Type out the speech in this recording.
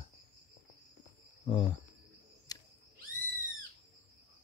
Ó.